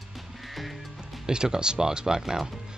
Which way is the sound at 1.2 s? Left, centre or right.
Centre.